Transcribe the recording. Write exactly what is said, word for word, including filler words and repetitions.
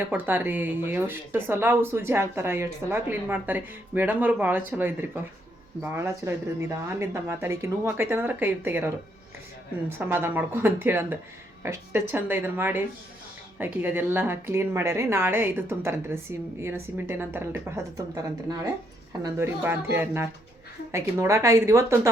ಕೊಡ್ತಾರೆ ರೀ. ಎಷ್ಟು ಸಲ ಅವು ಸೂಜಿ ಹಾಕ್ತಾರೆ, ಎಷ್ಟು ಸಲ ಕ್ಲೀನ್ ಮಾಡ್ತಾರೆ. ಮೇಡಮ್ ಅವರು ಭಾಳ ಚಲೋ ಇದ್ರಿಪ್ಪ ಅವ್ರು, ಭಾಳ ಚಲೋ ಇದ್ರು. ನಿಧಾನದಿಂದ ಮಾತಾಡಿ, ಈಕಿ ನೋವು ಆಕೈತೆ ಅಂದ್ರೆ ಕೈ ತೆಗೆಯೋರು, ಹ್ಞೂ ಸಮಾಧಾನ ಮಾಡ್ಕೊ ಅಂತೇಳಿ ಅಂದು ಅಷ್ಟು ಚಂದ ಇದನ್ನು ಮಾಡಿ ಆಕಿಗೆ ಅದೆಲ್ಲ ಕ್ಲೀನ್ ಮಾಡ್ಯಾರಿ. ನಾಳೆ ಇದು ತುಂಬ್ತಾರಂತ್ರಿ, ಸಿಮ್ ಏನೋ ಸಿಮೆಂಟ್ ಏನಂತಾರಲ್ರಿಪ್ಪ, ಅದು ತುಂಬ್ತಾರಂತ್ರಿ. ನಾಳೆ ಹನ್ನೊಂದುವರೆಗೆ ಬಾ ಅಂತ ಹೇಳ್ಯಾರ. ನಾಳೆ ಆಕಿ ನೋಡೋಕ್ಕಾಗಿದ್ರಿ ಇವತ್ತಂತ.